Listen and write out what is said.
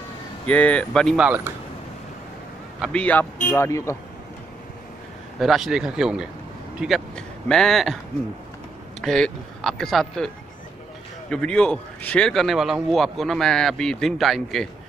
ये बनी मालक, अभी आप गाड़ियों का रश देख रखे होंगे, ठीक है। मैं आपके साथ जो वीडियो शेयर करने वाला हूँ वो आपको ना मैं अभी दिन टाइम के।